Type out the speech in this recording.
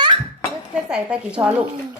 เพชรใส่ไปกี่ช้อนลูก